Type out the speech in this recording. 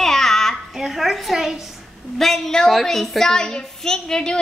Yeah, it hurts, but nobody saw your finger doing.